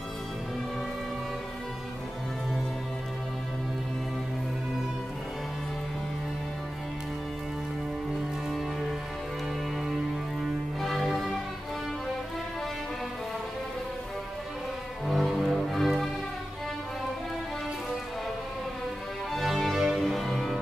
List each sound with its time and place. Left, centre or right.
9.8 s music: centre
15.0 s music: centre
19.3 s music: centre